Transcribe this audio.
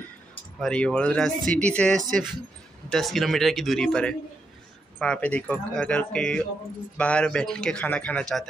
और ये वडोदरा सिटी से सिर्फ 10 किलोमीटर की दूरी पर है। वहाँ पे देखो, अगर कोई बाहर बैठ के खाना खाना चाहता।